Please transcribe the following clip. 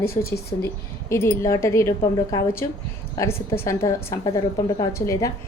సూచిస్తుంది. ఇది లాటరీ రూపంలో కావచ్చు, వారసత్వ సంపద రూపంలో కావచ్చు, లేదా.